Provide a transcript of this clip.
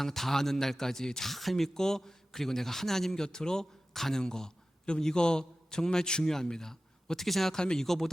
다하는 날까지 잘 믿고 그리고 내가 하나님 곁으로 가는 거. 여러분, 이거 정말 중요합니다. 어떻게 생각하면 이거보다